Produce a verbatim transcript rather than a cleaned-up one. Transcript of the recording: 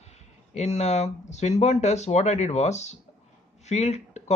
In uh, Swinburne test, what I did was field.